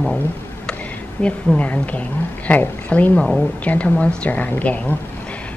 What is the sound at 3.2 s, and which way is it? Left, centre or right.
Speech, centre.